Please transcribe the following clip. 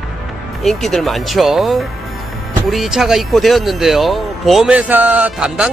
인기들 많죠. 우리 이 차가 입고되었는데요. 보험회사 담당.